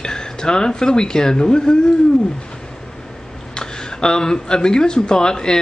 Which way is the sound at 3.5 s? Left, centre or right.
Left.